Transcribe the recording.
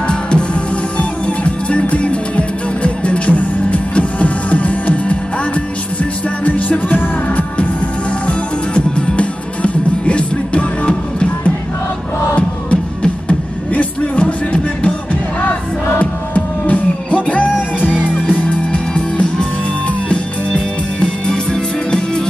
V tvém týmu jenom jeden člen. A než přestaneš se ptát, jestli tonout, jestli hořet nebo hop hej! Můj srdce.